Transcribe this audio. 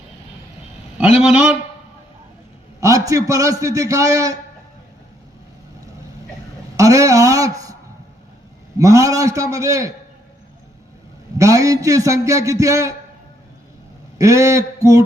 आणि म्हणून आजची परिस्थिती काय आहे? अरे, आज महाराष्ट्रामध्ये गायींची संख्या किती आहे? 1 कोटी.